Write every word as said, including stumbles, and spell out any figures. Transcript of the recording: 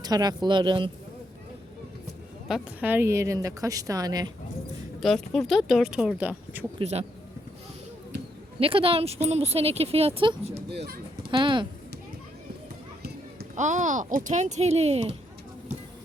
Tarakların. Bak her yerinde kaç tane. Dört burada, dört orada. Çok güzel. Ne kadarmış bunun bu seneki fiyatı? İçeride yazıyor. Ha. Aa, otenteli.